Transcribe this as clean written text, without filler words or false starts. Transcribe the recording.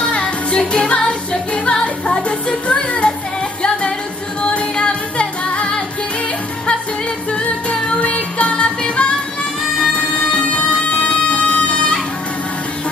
Shake it body, shake it body 激しく揺らせ。やめるつもりなんてない。走り続ける。 We gonna be.